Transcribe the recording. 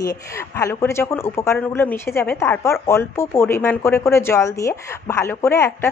দিয়ে ভালো করে যখন উপকরণগুলো মিশে যাবে, তারপর অল্প পরিমাণ করে করে জল দিয়ে ভালো করে একটা